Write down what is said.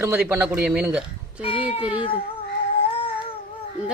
ஏற்றுமதி பண்ணக்கூடிய மீனுங்க. தெரியுது தெரியுது. இந்த.